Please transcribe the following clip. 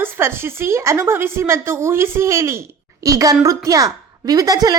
ಸ್ಪರ್ಶಿಸಿ, ಅನುಭವಿಸಿ ಮತ್ತು ಊಹಿಸಿ ಹೇಳಿ. ಈಗ ನೃತ್ಯ. ವಿವಿಧ.